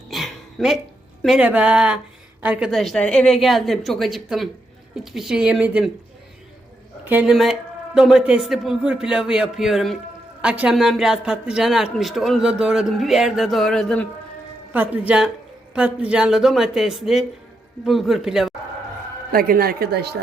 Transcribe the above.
Merhaba arkadaşlar, eve geldim, çok acıktım. Hiçbir şey yemedim. Kendime domatesli bulgur pilavı yapıyorum. Akşamdan biraz patlıcan artmıştı. Onu da doğradım. Biber de doğradım. Patlıcanla domatesli bulgur pilavı. Bakın arkadaşlar.